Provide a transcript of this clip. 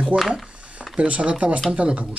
Adecuada, pero se adapta bastante a lo que busco.